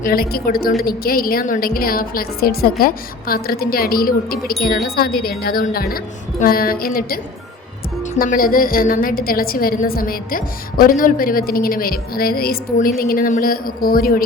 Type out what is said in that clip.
ഇളക്കി കൊടുത്തുകൊണ്ട് നിൽക്കുക. ഇല്ലയെന്നുണ്ടെങ്കിൽ ആ ഫ്ലാക്സ് സീഡ്സൊക്കെ പാത്രത്തിന്റെ അടിയിൽ ഒട്ടിപ്പിടിക്കാനുള്ള സാധ്യതയുണ്ട്. അതുകൊണ്ടാണ്. എന്നിട്ട് നമ്മളത് നന്നായിട്ട് തിളച്ച് വരുന്ന സമയത്ത് ഒരു നൂൽ പരുവത്തിനിങ്ങനെ വരും. അതായത് ഈ സ്പൂണിൽ നിന്ന് ഇങ്ങനെ നമ്മൾ കോരി.